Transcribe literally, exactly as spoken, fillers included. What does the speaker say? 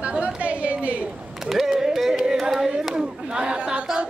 Tātou te iene. E pe ai tu. Nā tātou.